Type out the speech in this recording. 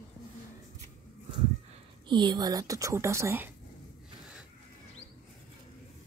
ये वाला तो छोटा सा है।